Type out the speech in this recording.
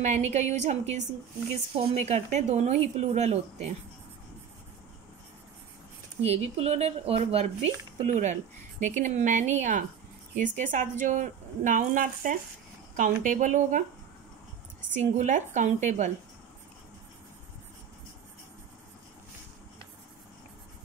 Many का use हम किस किस फॉर्म में करते हैं, दोनों ही प्लूरल होते हैं, ये भी प्लूरल और वर्ब भी प्लूरल। लेकिन मैनी आ इसके साथ जो नाउन आता है काउंटेबल होगा, सिंगुलर काउंटेबल।